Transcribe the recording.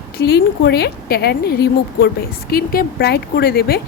Clean করে tan remove করবে, স্কিনকে ব্রাইট করে দেবে।